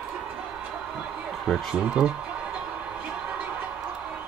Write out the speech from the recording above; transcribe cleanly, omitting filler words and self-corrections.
Correction though.